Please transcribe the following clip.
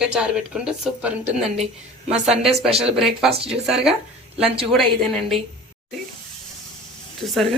చారు పెట్టుకుంటే సూపర్ ఉంటుందండి. మా Sunday special breakfast చూసారుగా, లంచ్ కూడా ఇదేనండి. చూసారుగా.